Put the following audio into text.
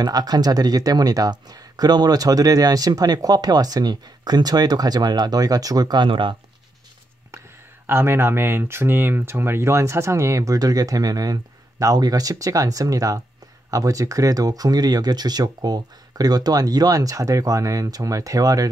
악한 자들이기 때문이다. 그러므로 저들에 대한 심판이 코앞에 왔으니 근처에도 가지 말라. 너희가 죽을까 하노라. 아멘, 아멘. 주님, 정말 이러한 사상에 물들게 되면은 나오기가 쉽지가 않습니다. 아버지, 그래도 긍휼히 여겨 주시옵고, 그리고 또한 이러한 자들과는 정말 대화를